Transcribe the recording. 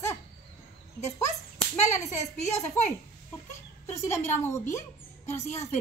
Después, Melanie se despidió, se fue. ¿Por qué? Pero si la miramos bien. Pero si ella